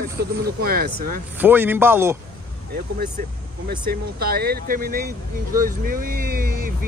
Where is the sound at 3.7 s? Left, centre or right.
Right.